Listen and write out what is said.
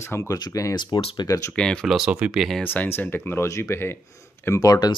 हम कर चुके हैं, स्पोर्ट्स पे कर चुके हैं, फिलोसॉफी पे हैं, science and technology पे है, इम्पोर्टेंस।